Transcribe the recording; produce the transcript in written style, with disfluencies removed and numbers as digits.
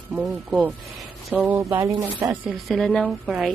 Munggo. So, bali nagtaas sila ng price.